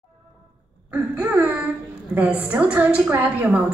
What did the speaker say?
There's still time to grab your